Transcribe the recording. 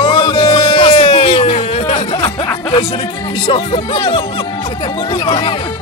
J'ai le cul qui chauffe. C'était pour rire.